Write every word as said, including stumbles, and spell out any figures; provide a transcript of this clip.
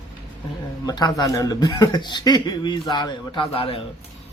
မထစားနဲ့လရှိပြီးစားတယ်မထစားတယ်။